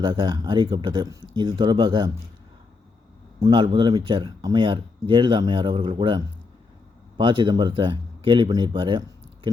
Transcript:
அறிவிக்கப்பட்டது. இது தொடர்பாக முன்னாள் முதலமைச்சர் அம்மையார் ஜெயலலிதா அம்மையார் அவர்கள் கூட ப. சிதம்பரத்தை கேலி பண்ணியிருப்பார்.